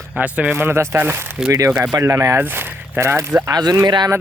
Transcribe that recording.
आज तुम्ही म्हणत असाल व्हिडिओ काय पडला नाही आज, तर आज अजून मी रानात.